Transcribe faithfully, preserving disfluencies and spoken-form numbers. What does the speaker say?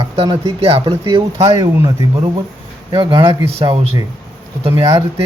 માગતા નથી કે આપણેથી એવું થાય એવું નથી, બરાબર? એવા ઘણા કિસ્સાઓ છે. તો તમે આ રીતે.